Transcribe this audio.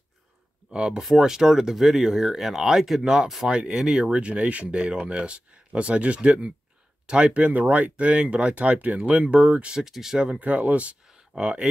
Before I started the video here, and I could not find any origination date on this, unless I just didn't type in the right thing, but I typed in Lindberg 67 Cutlass,